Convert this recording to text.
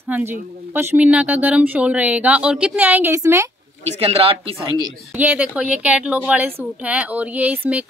हाँ जी, पश्मीना का गरम शॉल रहेगा। और कितने आएंगे इसमें? इसके अंदर 8 पीस आएंगे। ये देखो, ये कैटलॉग वाले सूट हैं और ये इसमें।